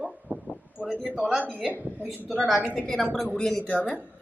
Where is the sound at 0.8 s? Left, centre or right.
Centre.